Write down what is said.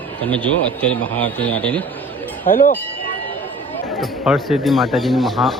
તમે જુઓ, અત્યારે મહાઆરતી માટેની. હેલો, તો હરસિદ્ધિ માતાજીની મહા.